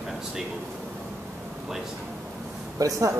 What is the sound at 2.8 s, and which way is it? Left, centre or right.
Speech, right.